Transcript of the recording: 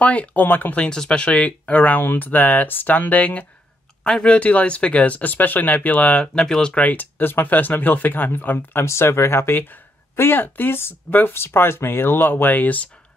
Despite all my complaints, especially around their standing, I really do like these figures, especially Nebula. Nebula's great. It's my first Nebula figure. I'm so very happy. But yeah, these both surprised me in a lot of ways.